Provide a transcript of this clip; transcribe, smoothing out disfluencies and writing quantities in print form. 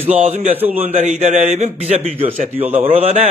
Lazım gəlsə Ulu Öndər Heydər Əliyevin bizə bir göstərdiyi yolda var. Orada nə?